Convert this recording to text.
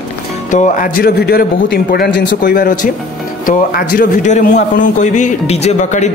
ତ ଆଜିର ଭିଡ଼ିଓରେ ବହୁତ ଇମ୍ପୋର୍ଟାଣ୍ଟ ଜିନିଷ କହିବାର ଅଛି। ତ ଆଜିର ଭିଡ଼ିଓରେ ମୁଁ ଆପଣଙ୍କୁ କହିବି ଡିଜେ ବାକାଡ଼ି।